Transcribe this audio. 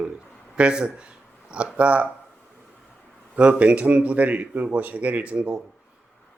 그래서 아까 그 병참 부대를 이끌고 세계를 정복.